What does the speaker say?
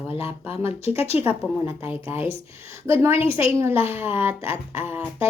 Wala pa. Magchika-chika po muna tayo, guys. Good morning sa inyo lahat at